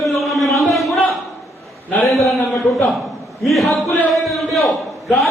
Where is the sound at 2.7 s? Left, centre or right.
Left.